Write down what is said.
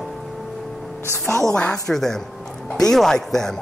Just follow after them. Be like them.